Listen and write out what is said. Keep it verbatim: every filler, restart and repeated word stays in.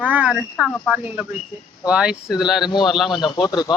ஆ, அங்கே பார்க்கிங்ல போயிடுச்சு. வாய்ஸ் இதெல்லாம் ரிமூவர்லாம் கொஞ்சம் போட்டிருக்கோம்.